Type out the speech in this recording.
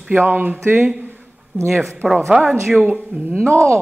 V nie wprowadził